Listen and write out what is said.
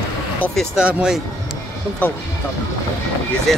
Office ta moi kum thau. Diesel.